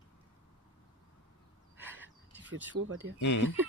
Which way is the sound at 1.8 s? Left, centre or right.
Centre.